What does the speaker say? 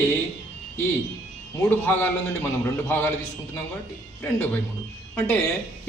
ఈ 3 భాగాల నుండి మనం 2 భాగాలు తీసుకుంటున్నాం కాబట్టి 2/3. అంటే.